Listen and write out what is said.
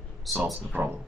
Solves the problem.